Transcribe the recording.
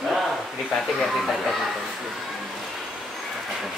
Ini batik ya kita.